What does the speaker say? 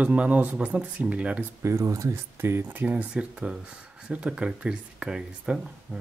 Manos bastante similares, pero tienen cierta característica esta.